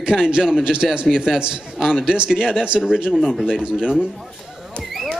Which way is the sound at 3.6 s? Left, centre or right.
Right.